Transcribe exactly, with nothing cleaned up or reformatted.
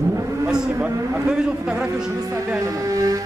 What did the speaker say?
Спасибо. А кто видел фотографию жены Собянина?